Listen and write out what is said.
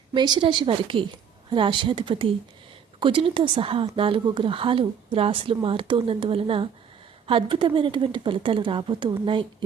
మేషరాశి వారికి రాశ్యాధిపతి కుజునితో సహా 4 గ్రహాలు రాశులు మారుతూ ఉన్నందువలన అద్భుతమైనటువంటి ఫలితాలు రాబోతూ ఉన్నాయి.